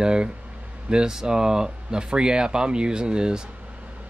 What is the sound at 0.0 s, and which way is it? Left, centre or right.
Speech, right.